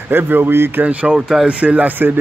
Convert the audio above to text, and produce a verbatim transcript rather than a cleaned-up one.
Every weekend shout I say I say.